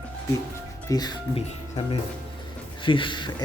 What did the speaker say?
Fifth B. Sabi, fifth.